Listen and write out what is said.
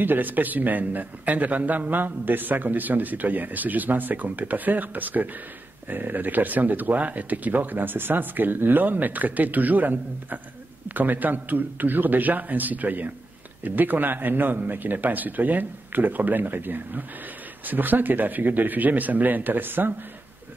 De l'espèce humaine, indépendamment de sa condition de citoyen. Et c'est justement ce qu'on ne peut pas faire parce que la Déclaration des droits est équivoque dans ce sens que l'homme est traité toujours comme étant toujours déjà un citoyen. Et dès qu'on a un homme qui n'est pas un citoyen, tous les problèmes reviennent. C'est pour ça que la figure des réfugiés me semblait intéressante.